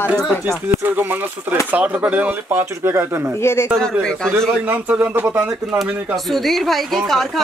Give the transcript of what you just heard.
20, 25, 30 को मंगलसूत्र है, 60 रुपए डजन वाली, 5 रुपए का आइटम है। ये देखो, सुधीर भाई नाम सब जानते, बताने के नाम ही नहीं काफी। सुधीर भाई के कारखाने।